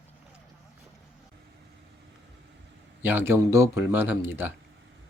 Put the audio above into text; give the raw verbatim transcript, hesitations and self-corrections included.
야경도 볼만합니다.